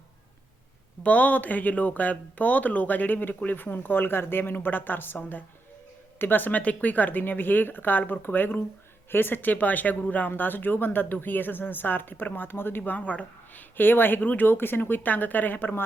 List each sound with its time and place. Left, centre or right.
1.0 s speech: left